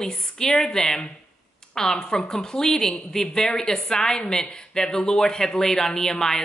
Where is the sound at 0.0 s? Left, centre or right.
Centre.